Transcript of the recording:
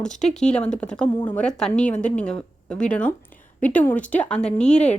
முடிச்சுட்டு கீழே வந்து பார்த்திருக்கா 3 முறை தண்ணியை வந்து நீங்கள் விடணும். விட்டு முடிச்சுட்டு அந்த நீரை.